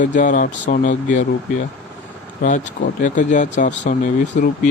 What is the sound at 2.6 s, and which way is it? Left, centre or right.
Speech, left.